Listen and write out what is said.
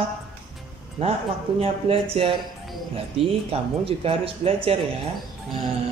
Nah, waktunya belajar. Berarti kamu juga harus belajar ya. Nah,